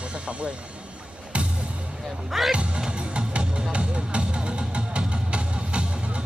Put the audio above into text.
460.